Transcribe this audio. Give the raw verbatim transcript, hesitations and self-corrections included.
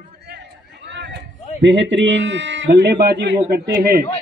बेहतरीन बल्लेबाजी वो करते हैं।